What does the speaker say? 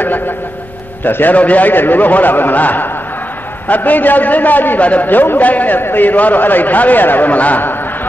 ဒါဆရာတော်ဘုရားကြီးတဲ့လိုပဲဟောတာပဲမလား။အသေးချာစဉ်းစားကြည့်ပါတော့ပြုံးတိုင်းနဲ့သေသွားတော့အဲ့ဒါထားခဲ့ရတာပဲမလား။